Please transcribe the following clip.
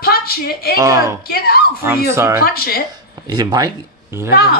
Punch it. It ain't going to get out for you if you punch it. You might. You never